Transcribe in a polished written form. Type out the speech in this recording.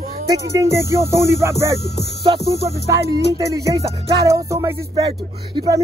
Tem que entender que eu sou um livro aberto. Só assunto é freestyle e inteligência, cara, eu sou mais esperto. E pra mim.